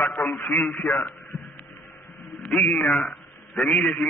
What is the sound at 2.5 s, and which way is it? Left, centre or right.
Speech, centre.